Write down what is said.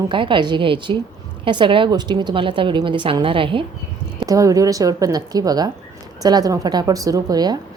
काय काळजी घ्यायची, ह्या सगळ्या गोष्टी मी तुम्हाला त्या व्हिडिओमध्ये सांगणार आहे. तेव्हा व्हिडिओला शेवटपर्यंत नक्की बघा. चला तर मग फटाफट सुरू करूया.